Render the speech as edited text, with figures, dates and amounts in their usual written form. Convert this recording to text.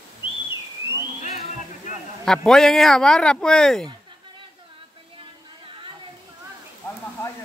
Apoyen esa barra, pues.